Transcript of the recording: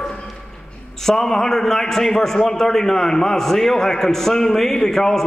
Psalm 119, verse 139. My zeal hath consumed me because